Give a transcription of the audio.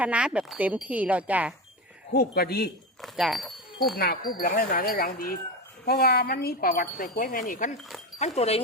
นาแบบเต็มที่แล้วจ้ะ คูบก็ดี จ้ะ คูบหน้าคูบหลังได้หน้าได้หลังดี เพราะว่ามันมีประวัติแต่กล้วยแม่นี่คันตัวใด